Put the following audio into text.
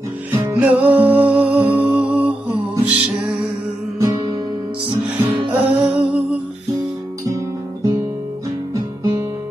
Notions of.